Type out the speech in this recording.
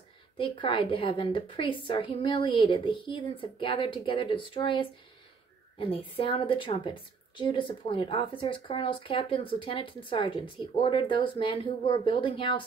They cried to heaven, "The priests are humiliated. The heathens have gathered together to destroy us." And they sounded the trumpets. Judas appointed officers, colonels, captains, lieutenants, and sergeants. He ordered those men who were building houses.